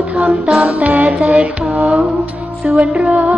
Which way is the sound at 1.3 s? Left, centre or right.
Right.